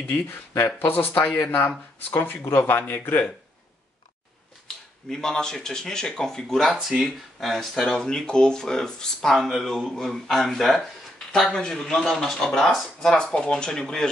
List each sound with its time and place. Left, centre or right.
0.1 s speech: left
2.4 s speech: left
2.8 s speech: left
4.7 s a sound: centre
5.1 s speech: centre
6.6 s speech: centre